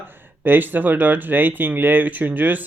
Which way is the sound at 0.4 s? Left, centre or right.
Right.